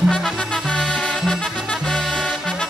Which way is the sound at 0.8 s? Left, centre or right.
Centre.